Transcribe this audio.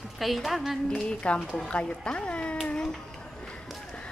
Kayutangan. Di Kampung Kayutangan.